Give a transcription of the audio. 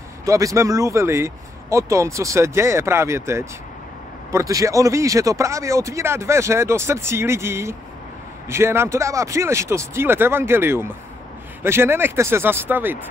To, aby jsme mluvili o tom, co se děje právě teď, protože on ví, že to právě otvírá dveře do srdcí lidí, že nám to dává příležitost sdílet evangelium. Takže nenechte se zastavit.